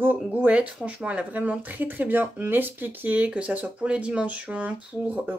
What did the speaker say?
Gouette. Franchement, elle a vraiment très très bien expliqué, que ça soit pour les dimensions, pour